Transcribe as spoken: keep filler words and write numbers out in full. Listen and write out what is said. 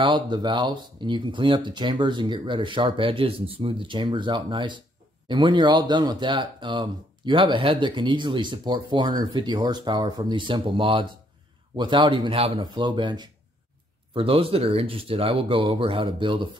Out the valves, and you can clean up the chambers and get rid of sharp edges and smooth the chambers out nice. And when you're all done with that, um, you have a head that can easily support four hundred fifty horsepower from these simple mods without even having a flow bench. For those that are interested, I will go over how to build a